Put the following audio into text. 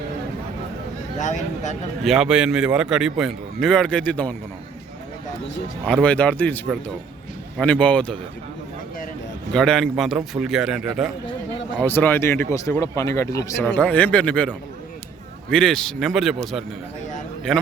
58 వరకు అడిగిపోయినరు. నువ్వే ఆడికైతే ఇద్దాం అనుకున్నావు? 60 దాటితే ఇడిచి పెడతావు. పని బాగోతుంది. గడానికి మాత్రం ఫుల్ గ్యారెంటీ అట. అవసరం అయితే ఇంటికి వస్తే కూడా పని కట్టి చూపిస్తాడట. ఏం పేరు నీ పేరు? వీరేష్. నెంబర్ చెప్పు సార్ నేను.